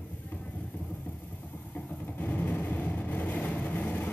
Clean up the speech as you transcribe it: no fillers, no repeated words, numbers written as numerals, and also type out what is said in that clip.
(no speech)